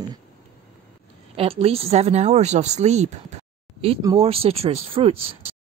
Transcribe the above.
At least 7 hours of sleep. Eat more citrus fruits.